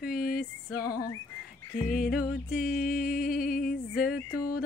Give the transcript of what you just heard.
Puissant qui nous dise tout.